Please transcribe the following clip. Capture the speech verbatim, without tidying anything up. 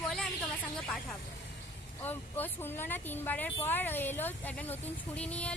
বলে আমি তোমার সঙ্গে পাঠাবো। ও ও শুনলো না। তিনবারের পর ও এলো, একটা নতুন ছুরি নিয়ে।